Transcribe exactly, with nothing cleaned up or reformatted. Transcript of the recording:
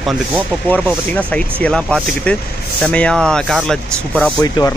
வந்துக்குவோம். இப்போ போகிறப்ப பார்த்தீங்கன்னா சைட்ஸ் எல்லாம் பார்த்துக்கிட்டு செமையாக காரில் சூப்பராக போயிட்டு வரலாம்.